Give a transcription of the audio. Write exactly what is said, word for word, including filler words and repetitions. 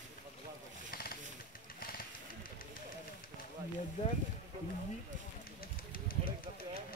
Jeden, drugi.